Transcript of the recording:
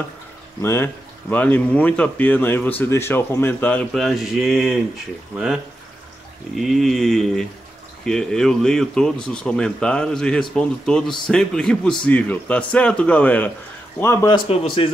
né? Vale muito a pena aí você deixar o comentário pra gente, né? E que eu leio todos os comentários e respondo todos sempre que possível, tá certo, galera? Um abraço pra vocês.